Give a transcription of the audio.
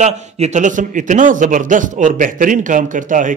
ये तलस्म इतना ज़बरदस्त और बेहतरीन काम करता है।